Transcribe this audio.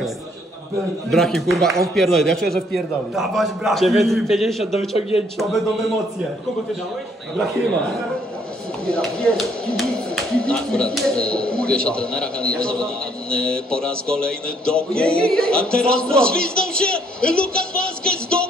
Brahim, kurwa, on wpierdoli, ja czuję, że wpierdoli. Dawać Brahim! 950 do wyciągnięcia. To będą emocje. Kogo ty dałeś? Brahima. Wiesz, kibice, No akurat mówiłeś o trenerach, ale i o zawodnikach. Po raz kolejny Doku, a teraz pośliznął się Lucas Vazquez. Doku.